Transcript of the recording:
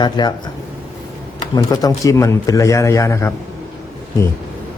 ชัดแล้ว มันก็ต้องจิ้มมันเป็นระยะระยะนะครับ นี่